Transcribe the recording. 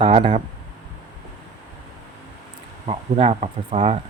ตาร์ทนะครับ เบาะคู่หน้าปรับไฟฟ้า